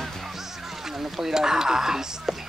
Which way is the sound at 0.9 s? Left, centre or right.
Centre.